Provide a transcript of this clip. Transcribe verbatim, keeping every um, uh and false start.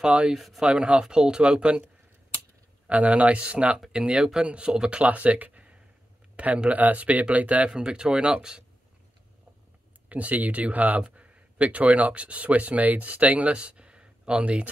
Five, five and a half pull to open, and then a nice snap in the open, sort of a classic pen, uh, spear blade there from Victorinox. You can see you do have Victorinox Swiss made stainless on the